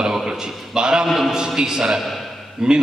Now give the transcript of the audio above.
وکړه چې بهرام د موسیقۍ سره مینه.